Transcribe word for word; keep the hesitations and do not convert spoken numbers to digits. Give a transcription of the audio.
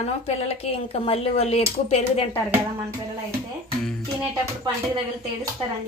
పిల్లలకి ఇంకా మళ్ళీ వాళ్ళు ఎక్కువ పెరుగు తింటారు కదా మన పిల్లలు అయితే, తినేటప్పుడు పండుగ తగిలి తేడుస్తారని.